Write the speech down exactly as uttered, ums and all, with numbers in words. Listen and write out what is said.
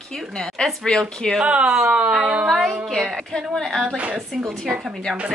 Cuteness. It's real cute. Aww. I like it. I kind of want to add like a single tear coming down, but